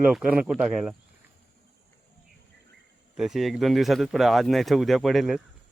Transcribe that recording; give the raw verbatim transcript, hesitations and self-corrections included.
लवकर नको टाकायला. तशी एक दोन दिवसातच पडेल, आज नाही तर उद्या पडेलच.